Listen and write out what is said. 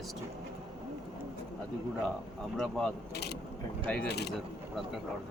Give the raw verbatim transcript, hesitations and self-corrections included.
అది కూడా Amrabad tiger reserve ప్రాంతం రావడం.